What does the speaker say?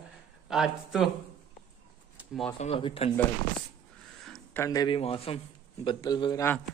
आज तो मौसम अभी ठंडा है, ठंडे भी मौसम, बदल वगैरह।